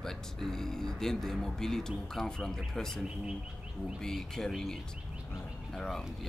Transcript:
But then the mobility will come from the person who will be carrying it around.